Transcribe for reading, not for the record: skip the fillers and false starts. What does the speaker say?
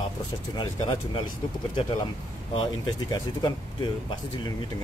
Proses jurnalis, karena jurnalis itu bekerja dalam investigasi itu kan pasti dilindungi dengan.